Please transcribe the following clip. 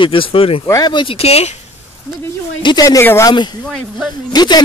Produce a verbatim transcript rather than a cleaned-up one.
Keep his footing. Right, but you can. Nigga, you ain't Get that nigga, Roman. You ain't let me. Get that.